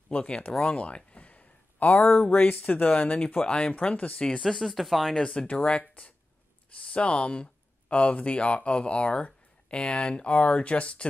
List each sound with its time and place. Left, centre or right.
0.1 s speech: left
0.7 s a sound: left
2.3 s speech: left
3.8 s speech: left
4.4 s speech: centre
5.2 s speech: left